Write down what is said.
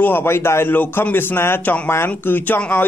ោះអ្វីដែលលោកខឹមវាសនាចង់បានគឺចង់ឲ្យ